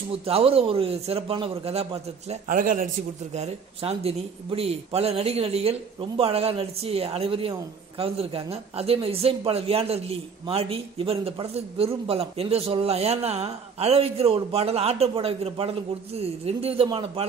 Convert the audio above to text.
முத்து அவரும் ஒரு சிறப்பான ஒரு கதாபாத்திரத்தில் அழகா நடிச்சு கொடுத்திருக்காரு. சாந்தினி, இப்படி பல நடிகர் நடிகர்கள் ரொம்ப அழகா நடிச்சு அனைவரையும் கவர்ந்திருக்காங்க. அதே மாதிரி இசையமைப்பாளர் லியாண்டர் லீ மாடி, இவர் இந்த படத்துக்கு பெரும் பலம் என்றே சொல்லலாம். ஏன்னா அழ வைக்கிற ஒரு பாடல், ஆட்டம் போட வைக்கிற பாடலும் கொடுத்து ரெண்டு விதமான பாடல்.